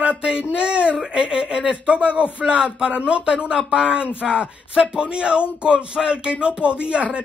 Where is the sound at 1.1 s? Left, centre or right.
Right.